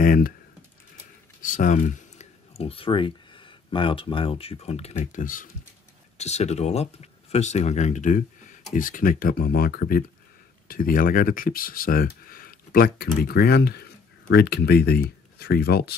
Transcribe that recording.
And some, or three, male-to-male DuPont connectors. To set it all up, first thing I'm going to do is connect up my microbit to the alligator clips. So black can be ground, red can be the 3 volts.